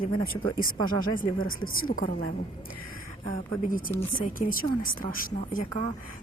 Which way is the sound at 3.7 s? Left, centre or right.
Left.